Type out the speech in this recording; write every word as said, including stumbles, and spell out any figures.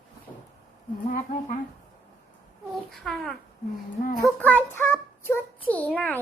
อืมน่ารักไหมคะ นี่ค่ะ อืมน่ารัก ทุกคนชอบชุดสีไหน